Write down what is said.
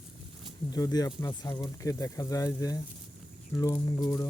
যদি আপনার ছাগলকে দেখা যায় যে লোমগুলো।